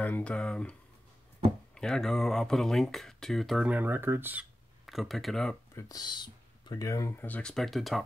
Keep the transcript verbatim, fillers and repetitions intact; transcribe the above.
And um, yeah, go. I'll put a link to Third Man Records. Go pick it up. It's, again, as expected, top.